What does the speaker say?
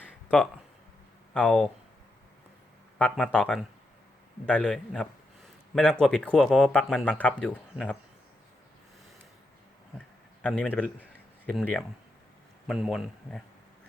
ก็ เอา ปลั๊กมาต่อกัน ได้เลยนะครับ ไม่ต้องกลัวผิดขั้วเพราะว่าปลั๊กมันบังคับอยู่นะครับ อันนี้มันจะเป็นเหลี่ยมๆมนๆนะ